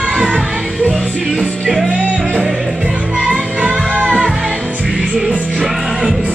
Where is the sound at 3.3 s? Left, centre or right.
Right.